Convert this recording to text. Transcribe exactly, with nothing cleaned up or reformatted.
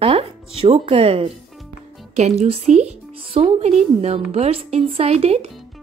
A joker. Can you see so many numbers inside it?